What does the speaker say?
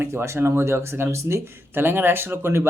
మనకి వర్షాలు నమోదు అవకాశం కనిపిస్తుంది. తెలంగాణ రాష్ట్రంలో కొన్ని.